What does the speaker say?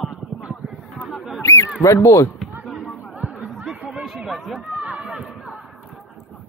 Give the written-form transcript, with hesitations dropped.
Red ball. This is good formation, guys, yeah?